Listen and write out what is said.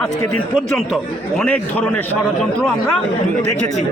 আজকে দিন পর্যন্ত অনেক ধরনের ষড়যন্ত্র আমরা দেখেছি।